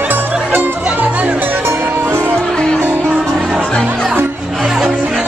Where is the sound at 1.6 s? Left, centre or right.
Right.